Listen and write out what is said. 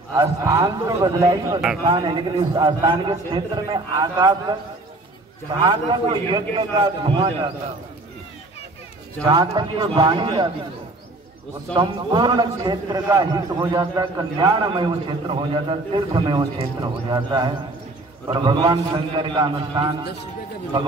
स्थान तो बदला ही स्थान है, लेकिन इस स्थान के क्षेत्र में आकाश तक जहां तक वो यज्ञ का धुआं जाता हो, जहां तक ये वाणी जाती हो, वो संपूर्ण क्षेत्र का हित हो जाता है, कल्याणमय वो क्षेत्र हो जाता है, तीर्थमय वो क्षेत्र हो जाता है। और भगवान शंकर का अनुष्ठान।